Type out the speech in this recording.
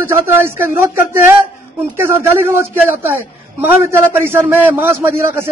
छात्र इसका विरोध करते हैं, उनके साथ गाली गलौज किया जाता है। महाविद्यालय परिसर में मांस मदिरा का।